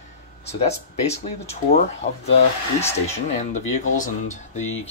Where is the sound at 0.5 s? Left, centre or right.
Left.